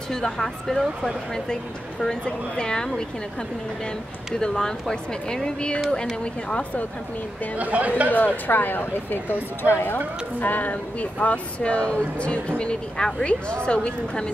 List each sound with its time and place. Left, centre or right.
0.1 s speech: centre
4.4 s speech: centre
7.5 s speech: right
8.1 s speech: left
10.4 s speech: left; by 14.3 s centre